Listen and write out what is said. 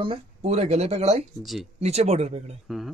में पूरे गले पे कढ़ाई जी, नीचे बॉर्डर पे कढ़ाई।